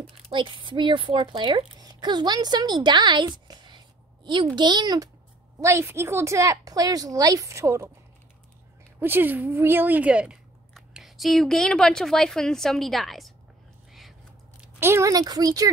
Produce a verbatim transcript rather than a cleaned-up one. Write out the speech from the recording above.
like three or four player. Because when somebody dies, you gain life equal to that player's life total, which is really good. So you gain a bunch of life when somebody dies. And when a creature